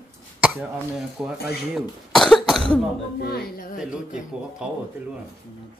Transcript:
Ces ob me kua qab zib. Tej lub ces kua qaub tej lub.